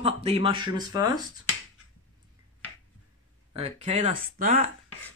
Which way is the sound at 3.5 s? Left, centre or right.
Centre.